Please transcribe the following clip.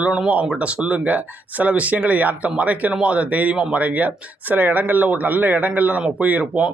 சொல்லணுமோ அவங்ககிட்ட சொல்லுங்கள். சில விஷயங்களை யார்கிட்ட மறைக்கணுமோ அதை தைரியமாக மறைங்க. சில இடங்களில் ஒரு நல்ல இடங்களில் நம்ம போயிருப்போம்.